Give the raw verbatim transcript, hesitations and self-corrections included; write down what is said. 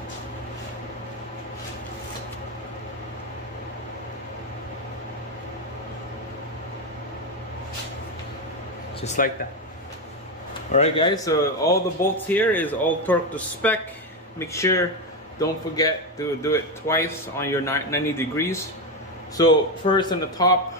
Just like that. All right guys, so all the bolts here is all torqued to spec. Make sure, don't forget to do it twice on your ninety degrees. So first on the top,